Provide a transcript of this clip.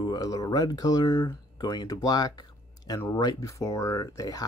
A little red color going into black, and right before they